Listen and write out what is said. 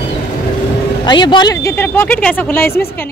और ये बॉल, ये तेरा पॉकेट कैसा खुला है, इसमें से क्या?